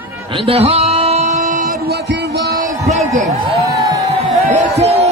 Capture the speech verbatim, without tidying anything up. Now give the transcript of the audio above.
And the hard-working vice president.